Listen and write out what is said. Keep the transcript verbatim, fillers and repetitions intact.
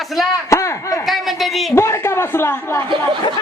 बसला हा. तर काय म्हणते ती? बोडका बसला.